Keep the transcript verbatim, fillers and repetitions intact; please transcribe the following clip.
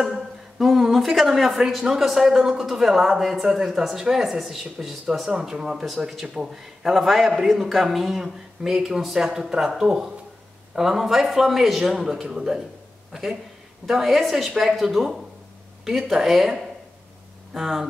Não, não fica na minha frente não que eu saia dando cotovelada, etcétera e tal. Vocês conhecem esse tipo de situação? De uma pessoa que, tipo, ela vai abrindo o caminho meio que um certo trator? Ela não vai flamejando aquilo dali, ok? Então esse aspecto do Pitta é ah,